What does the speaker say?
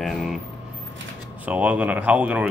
And so how we're gonna